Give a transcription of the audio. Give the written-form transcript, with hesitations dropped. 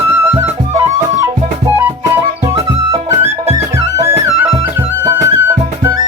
(no speech)